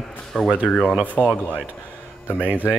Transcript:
or whether you're on a fog light. The main thing